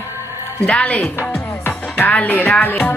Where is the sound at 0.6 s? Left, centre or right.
Left.